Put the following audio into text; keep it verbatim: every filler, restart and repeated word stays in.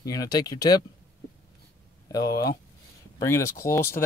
You're gonna take your tip, L O L, bring it as close to